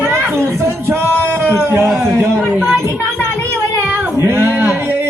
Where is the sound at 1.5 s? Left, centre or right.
Right.